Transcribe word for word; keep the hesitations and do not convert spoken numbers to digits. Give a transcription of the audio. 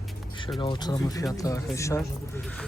Şöyle ortalama fiyatlar arkadaşlar.